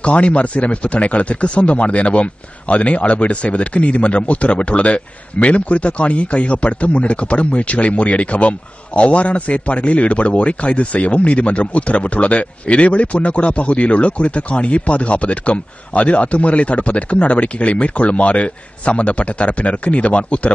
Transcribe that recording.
காணி மறுசீரமைப்பு திணைக்களத்திற்கு சொந்தமானது எனவும் அதனை அளவீடு செய்வதற்கு நீதிமன்றம் உத்தரவிட்டுள்ளது. மேலும் குறித்த காணியை கையகப்படுத்த முன்னெடுக்கப்படும் முயற்சிகளை முறியடிக்கவும் அவ்வாறான செயற்பாடுகளில் ஈடுபடுவோரை கைது செய்யவும் நீதிமன்றம் உத்தரவிட்டுள்ளது. இதேவேளை புன்னக்குடா பகுதியில் உள்ள குறித்த காணியை பாதுகாப்பதற்கும் அதில் அத்துமீறலை தடுப்பதற்கும் நடவடிக்கைகளை மேற்கொள்ளுமாறு சம்பந்தப்பட்ட தரப்பினருக்கு நீதவான் உத்தரவு.